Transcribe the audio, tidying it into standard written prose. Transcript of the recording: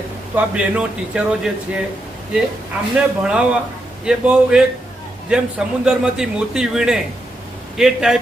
તો આ બહેનો ટીચરો જે છે એ આમને ભણાવવા એ બહુ એક જેમ સમુદ્રમાંથી મોતી વીણે એ ટાઈપ.